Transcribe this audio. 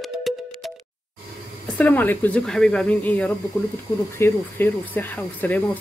السلام عليكم، ازيكم حبايبي؟ عاملين إيه؟ يا رب كلكم تكونوا بخير وفي خير وفي صحة وفي سلامه.